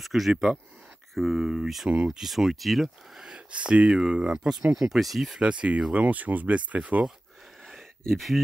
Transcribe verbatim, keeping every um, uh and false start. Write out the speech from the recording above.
Ce que j'ai pas, que, ils sont, qui sont utiles, c'est euh, un pansement compressif. Là, c'est vraiment si on se blesse très fort. Et puis,